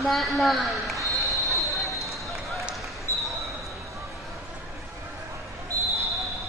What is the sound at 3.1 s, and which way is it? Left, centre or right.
Basketball bounce, left.